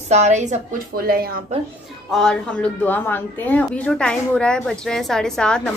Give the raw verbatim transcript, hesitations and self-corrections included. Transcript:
सारा ही सब कुछ फुल है यहाँ पर और हम लोग दुआ मांगते हैं। अभी जो टाइम हो रहा है बज रहे हैं साढ़े सात।